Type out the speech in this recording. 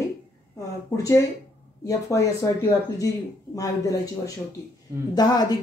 पुढचे FY SY TY आपली जी महाविद्यालयाची वर्ष होती 10 अधिक.